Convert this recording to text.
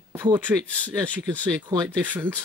Portraits, as you can see, are quite different.